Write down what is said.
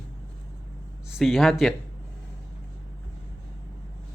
457